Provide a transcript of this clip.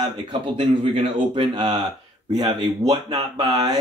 A couple things we're going to open. We have a Whatnot buy.